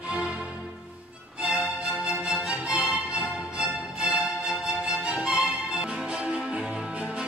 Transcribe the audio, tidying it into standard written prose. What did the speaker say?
(no speech)